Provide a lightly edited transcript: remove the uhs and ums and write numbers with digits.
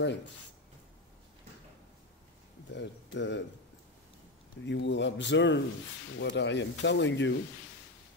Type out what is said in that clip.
Strength, that you will observe what I am telling you.